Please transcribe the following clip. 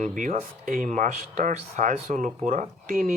Viewers, এই মাছটার size হলো পুরো 3।